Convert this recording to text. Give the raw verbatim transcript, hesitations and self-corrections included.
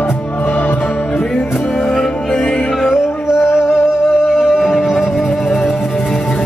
In the name of love.